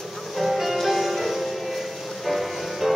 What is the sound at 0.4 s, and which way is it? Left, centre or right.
Music, centre.